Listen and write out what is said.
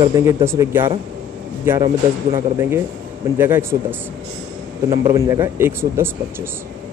कर देंगे 10 और 11, 11 में 10 गुना कर देंगे बन जाएगा 110, तो नंबर बन जाएगा 110 25।